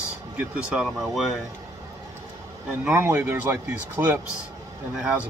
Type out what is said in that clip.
Get this out of my way. And normally there's like these clips and it has a